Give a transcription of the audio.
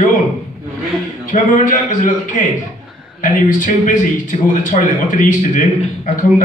Joan. Do you remember when Jack was a little kid and he was too busy to go to the toilet? What did he used to do? I come